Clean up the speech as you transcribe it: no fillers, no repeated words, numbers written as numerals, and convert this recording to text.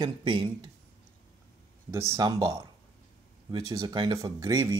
Can paint the sambhar, which is a kind of a gravy